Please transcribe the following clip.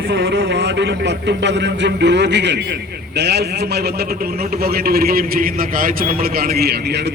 ഓരോ വാർഡിലും 10ഉം 15ഉം രോഗികൾ ഡയാലിസിസുമായി ബന്ധപ്പെട്ട് മുന്നോട്ട് പോകേണ്ടി വരികയും ചെയ്യുന്ന കാഴ്ച നമ്മൾ കാണുകയാണ്. ഈ